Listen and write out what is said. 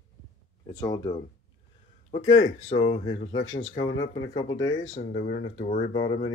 It's all done. Okay, so the election's coming up in a couple days, and we don't have to worry about them anymore.